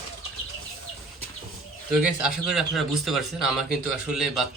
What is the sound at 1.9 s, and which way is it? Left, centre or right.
Speech, centre.